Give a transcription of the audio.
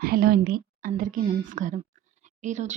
Hello అండి, అందరికీ నమస్కారం. ఈరోజు